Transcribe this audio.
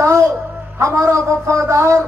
आओ, हमारा वफादार।